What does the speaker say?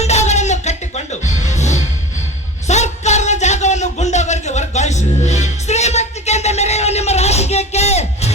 ಗುಂಡಾಗಳನ್ನು ಕಟ್ಟಿಕೊಂಡು ಸರ್ಕಾರದ ಜಾಗವನ್ನು ಗುಂಡಾಗರಿಗೆ ವರ್ಗಾಯಿಸಿ ಶ್ರೀಮಂತಿಕೆಯಿಂದ ಮೆರೆಯುವ ನಿಮ್ಮ ರಾಜಕೀಯಕ್ಕೆ.